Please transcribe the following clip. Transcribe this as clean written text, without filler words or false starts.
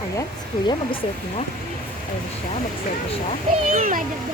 Ayan, si Kuya mag-set na. Ayan siya, mag-set na siya.